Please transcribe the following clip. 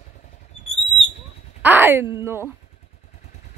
Ay, no.